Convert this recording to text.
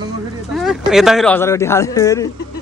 यता फेरि 1000 गोटी खाँदै फेरि।